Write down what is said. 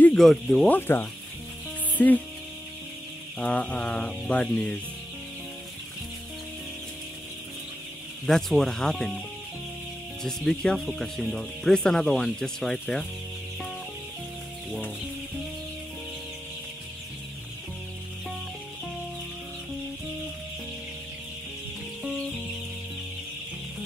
He got the water. See? Bad news. That's what happened. Just be careful, Kashindwa. Press another one just right there. Whoa.